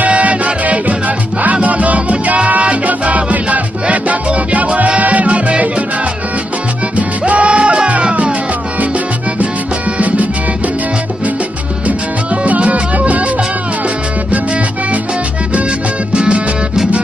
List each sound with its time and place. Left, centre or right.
0.0 s music: right
7.0 s music: right
9.9 s music: right
12.4 s music: right
16.1 s music: right